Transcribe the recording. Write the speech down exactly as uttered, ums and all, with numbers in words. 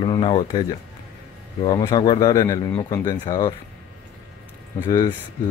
En una botella. Lo vamos a guardar en el mismo condensador. Entonces.